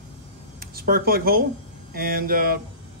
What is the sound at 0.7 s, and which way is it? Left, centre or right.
Speech, right.